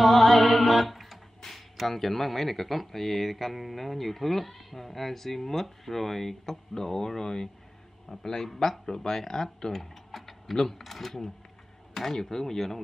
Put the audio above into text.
Cân chỉnh mấy máy này cực lắm, tại vì canh nó nhiều thứ lắm, azimuth rồi tốc độ rồi playback rồi bias rồi lum, nói chung là khá nhiều thứ mà giờ nó.